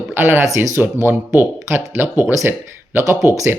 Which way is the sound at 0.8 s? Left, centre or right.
Right.